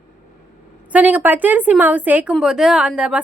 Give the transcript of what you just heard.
so நீங்கள் பச்சரிசி மாவு சேர்க்கும்போது அந்த